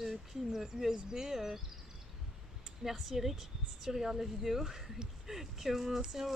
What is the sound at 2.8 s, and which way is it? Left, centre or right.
Speech, centre.